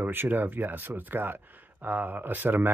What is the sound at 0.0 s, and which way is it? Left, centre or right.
Speech, right.